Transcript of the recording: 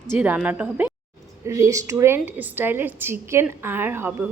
যে রান্নাটা হবে রেস্টুরেন্ট স্টাইলের চিকেন, আর হবে।